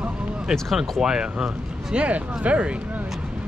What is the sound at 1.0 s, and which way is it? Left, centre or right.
Speech, centre.